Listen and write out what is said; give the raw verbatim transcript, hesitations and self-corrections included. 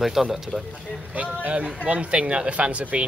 They've done that today. Okay. Um, one thing that the fans have been